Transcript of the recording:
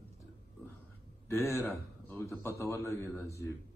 ډېره هغوی ته پته ولګېده چې.